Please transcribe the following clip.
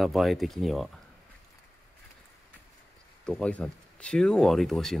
映え的には。ちょっとおはぎさん、中央歩いてほしい。